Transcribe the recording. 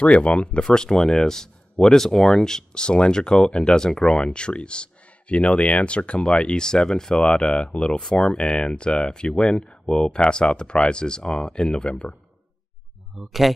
Three of them. The first one is, what is orange, cylindrical, and doesn't grow on trees? If you know the answer, come by E7, fill out a little form, and if you win, we'll pass out the prizes in November. Okay.